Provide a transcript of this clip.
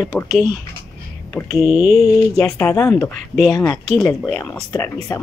¿Por qué? Porque ya está dando. Vean, aquí les voy a mostrar, mis amores.